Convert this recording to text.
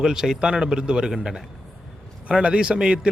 ஷைத்தானிடமிருந்து வருகின்றன. ஆனால் அதே சமயத்தில்